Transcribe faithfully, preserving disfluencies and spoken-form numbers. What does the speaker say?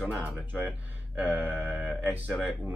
Cioè eh, essere uno.